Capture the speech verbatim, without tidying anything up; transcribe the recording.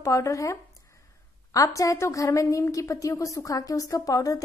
Powder है। आप चाहे तो घर में नीम की पत्तियों को सुखा के उसका पाउडर।